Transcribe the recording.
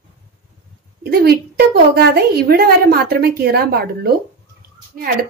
ഇത് വിട്ടു പോകാതെ ഇവിടെ വരെ മാത്രമേ കീറാൻ പാടുള്ളൂ. ഇനി അടുത്ത